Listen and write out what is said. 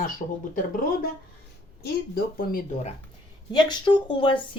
Нашого бутерброда і до помідора. Якщо у вас